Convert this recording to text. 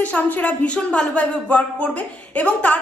সামসেরা ভীষণ ভালোভাবে ওয়ার্ক করবে এবং তার।